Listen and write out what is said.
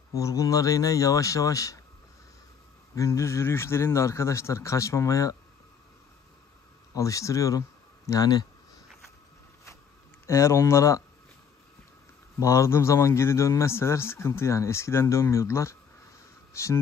Vurgunla Reyna'yı yavaş yavaş gündüz yürüyüşlerinde arkadaşlar kaçmamaya alıştırıyorum. Yani eğer onlara bağırdığım zaman geri dönmezseler sıkıntı yani. Eskiden dönmüyordular. Şimdi